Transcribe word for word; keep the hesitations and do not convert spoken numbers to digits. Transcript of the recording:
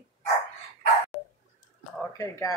Okay, guys.